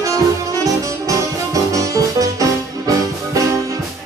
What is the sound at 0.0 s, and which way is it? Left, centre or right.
Music, right.